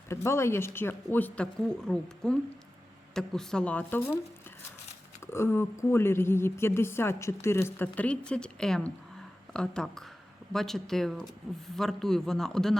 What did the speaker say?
Придбала я ще ось таку рубку, таку салатову. Колір її 50430М. Так, бачите, вартує вона 11.